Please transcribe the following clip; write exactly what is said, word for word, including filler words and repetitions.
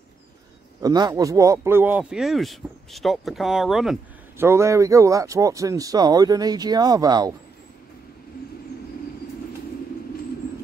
And that was what blew our fuse, stopped the car running. So there we go, that's what's inside an E G R valve.